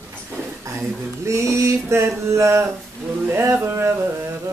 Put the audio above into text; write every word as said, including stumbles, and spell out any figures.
I believe that love will never, ever, ever.